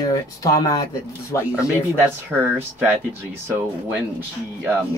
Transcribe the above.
Your stomach, that is what you Or maybe that's her strategy. So when she